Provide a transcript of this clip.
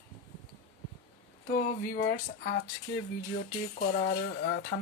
তো ভিউয়ার্স, আজকে ভিডিওটি করার।